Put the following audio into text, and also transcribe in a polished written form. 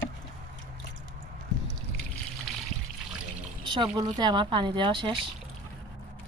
সবগুলোতে আমার পানি দেওয়া শেষ।